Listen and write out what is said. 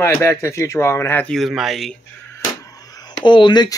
My Back to the Future wall, I'm going to have to use my old Nick.